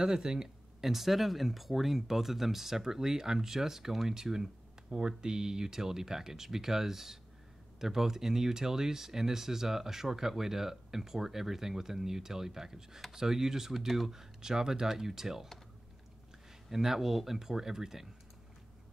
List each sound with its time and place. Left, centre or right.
0.0 s speech: centre
0.8 s speech: centre
16.7 s speech: centre